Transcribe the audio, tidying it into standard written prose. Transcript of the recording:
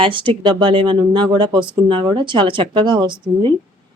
Plastic డబ్బాలు ఏమైనా ఉన్నా కూడా పోసుకున్నా కూడా చాలా చక్కగా వస్తుంది.